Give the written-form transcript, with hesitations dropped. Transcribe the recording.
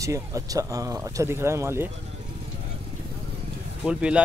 अच्छा दिख रहा है माल, ये फुल पीला।